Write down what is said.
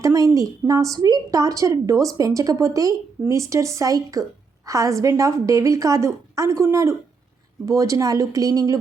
అర్థమైంది, నా sweet torture dose పెంచకపోతే mister psych husband of devil కాదు అనుకున్నాడు. భోజనాలు, క్లీనింగ్లు.